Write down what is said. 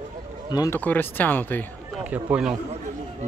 Но он такой растянутый, как я понял.